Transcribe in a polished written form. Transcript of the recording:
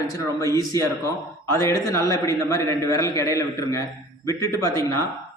இருந்துச்சுன்னா ரொம்ப ஈஸியாக இருக்கும். அதை எடுத்து நல்லா இப்படி இந்த மாதிரி ரெண்டு விரலுக்கு இடையில விட்டுருங்க. விட்டுட்டு பார்த்தீங்கன்னா